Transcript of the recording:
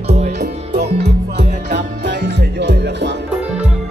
ต้องลุกฟังจับใจใช่ย่อยและฟัง